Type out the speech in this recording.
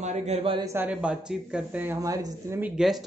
हमारे घर वाले सारे बातचीत करते हैं, हमारे जितने भी गेस्ट।